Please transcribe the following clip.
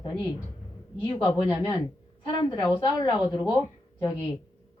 더니 이유가 뭐냐면 사람들하고 싸우려고 들고 저기.